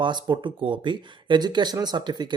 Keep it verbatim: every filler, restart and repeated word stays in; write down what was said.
Passport copy, educational certificate.